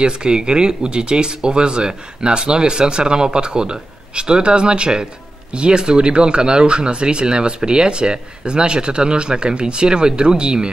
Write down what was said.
Детской игры у детей с ОВЗ на основе сенсорного подхода. Что это означает? Если у ребенка нарушено зрительное восприятие, значит, это нужно компенсировать другими.